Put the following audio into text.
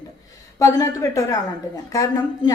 അപ്പം അതിനകത്ത് പെട്ട ഒരാളാണ് ഞാൻ. കാരണം